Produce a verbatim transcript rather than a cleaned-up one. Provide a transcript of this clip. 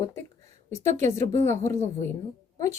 Ось так я зробила горловину. Бачите?